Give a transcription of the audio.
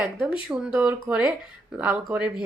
একদম সুন্দর করে লাল করে।